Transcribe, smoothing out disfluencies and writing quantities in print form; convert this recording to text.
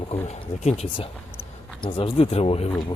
Коли закінчиться назавжди тривоги вибух.